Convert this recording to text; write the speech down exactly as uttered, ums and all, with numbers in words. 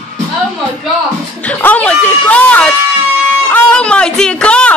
Oh my god. Oh my dear God! Oh my dear God!